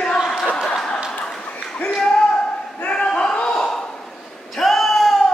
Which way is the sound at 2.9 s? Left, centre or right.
Centre.